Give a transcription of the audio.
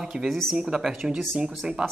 que vezes 5 dá pertinho de 5 sem passar.